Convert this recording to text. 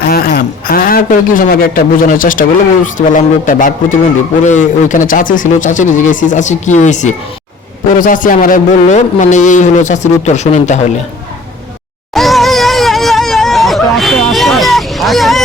আ আ করে কিছু আমাকে একটা বোঝানোর চেষ্টা করলো, বুঝতে পারলাম লোকটা বাক প্রতিবন্ধী। পরে ওইখানে চাচি ছিল, চাচির জিজ্ঞেসি চাচি কি হয়েছে, পরে চাচি আমারে বললো, মানে এই হলো চাচির উত্তর, শুনেন তাহলে।